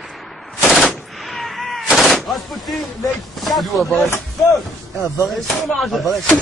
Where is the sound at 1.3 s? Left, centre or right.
Centre.